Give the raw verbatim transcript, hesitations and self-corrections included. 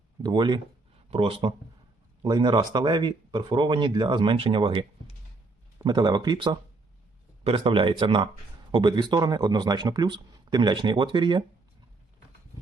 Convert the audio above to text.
Доволі просто. Лайнера сталеві, перфоровані для зменшення ваги. Металева кліпса переставляється на обидві сторони, однозначно плюс. Темлячний отвір є.